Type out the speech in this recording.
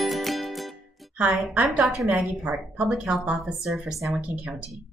Hi, I'm Dr. Maggie Park, Public Health Officer for San Joaquin County.